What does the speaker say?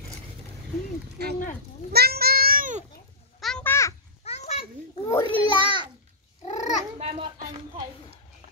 បងបងបងប៉ាបងបង Gorilla. បែរមាត់អញថៃ។